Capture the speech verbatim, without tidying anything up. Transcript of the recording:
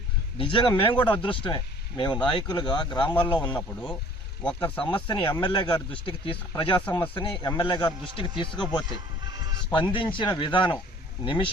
నిజంగా మేము కూడా అదృష్టమే. మేము నాయకులుగా గ్రామాల్లో ఉన్నప్పుడు ఒక్క సమస్యని ఎమ్మెల్యే గారి దృష్టికి తీసుకు ప్రజా సమస్యని ఎమ్మెల్యే గారి దృష్టికి తీసుకుపోతే స్పందించిన విధానం నిమిష.